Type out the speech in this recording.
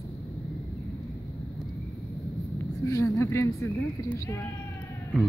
Слушай, она прям сюда пришла.